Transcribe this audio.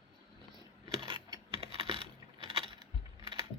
(no speech)